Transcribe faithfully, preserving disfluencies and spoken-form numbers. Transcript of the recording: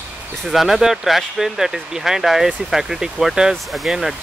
This is another trash bin that is behind I I S C faculty quarters, again.